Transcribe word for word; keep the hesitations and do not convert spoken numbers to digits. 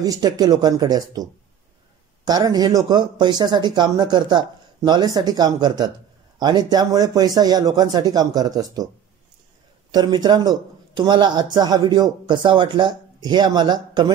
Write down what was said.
वीस टक्के लोकांकडे असतो, कारण हे लोक पैशासाठी काम न करता नॉलेजसाठी काम करतात आणि त्यामुळे पैसा या लोकांसाठी काम करत असतो. तर मित्रांनो, तुम्हाला आजचा हा व्हिडिओ कसा वाटला हे आम्हाला कमेंट.